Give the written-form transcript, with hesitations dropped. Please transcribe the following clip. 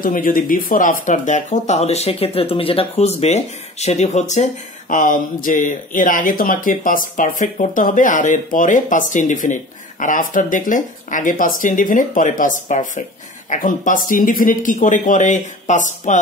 তুমি যদি before after দেখো, তাহলে সেক্ষেত্রে তুমি যেটা খুঁজবে সেটি হচ্ছে যে এর আগে তোমাকে পাস্ট পারফেক্ট করতে হবে আর এর পরে পাস্ট ইনডিফিনিট। আর আফটার দেখলে আগে পাস্ট ইনডিফিনিট, পরে পাস্ট পারফেক্ট। এখন পাস্ট ইনডিফিনিট কি করে করে, পাস্ট